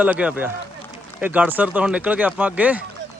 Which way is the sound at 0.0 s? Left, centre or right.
Centre.